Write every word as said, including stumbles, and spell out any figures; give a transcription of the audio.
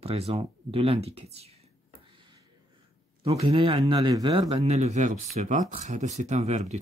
Présent de l'indicatif. Donc هنايا عندنا les verbes, عندنا le verbe se battre, هذا c'est un verbe du.